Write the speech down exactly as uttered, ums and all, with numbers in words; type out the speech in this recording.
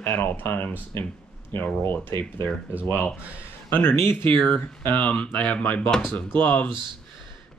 At all times, and you know, a roll of tape there as well. Underneath here, um, I have my box of gloves.